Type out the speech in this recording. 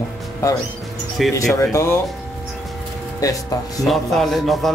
¿Sabes? Sí, y sobre todo estas. No sale.